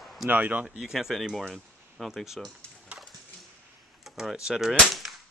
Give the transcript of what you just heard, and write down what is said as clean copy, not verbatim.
No, you don't. You can't fit any more in. I don't think so. All right, set her in.